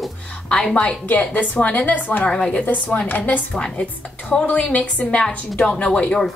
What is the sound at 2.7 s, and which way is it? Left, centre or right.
Speech, left.